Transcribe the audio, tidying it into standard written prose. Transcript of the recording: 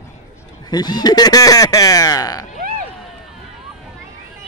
Yeah!